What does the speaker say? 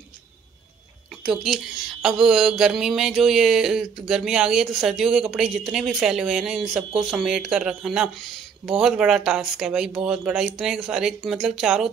क्योंकि अब गर्मी में जो ये गर्मी आ गई है तो सर्दियों के कपड़े जितने भी फैले हुए हैं ना, इन सबको समेट कर रखना बहुत बड़ा टास्क है भाई, बहुत बड़ा। इतने सारे मतलब चारों।